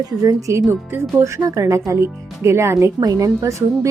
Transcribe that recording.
सीझनची नुकतीच घोषणा करण्यात आली. गेल्या अनेक महिन्यांपासून.